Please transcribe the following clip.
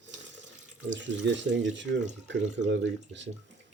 Böyle süzgeçten geçiriyorum ki kırıntılar da gitmesin.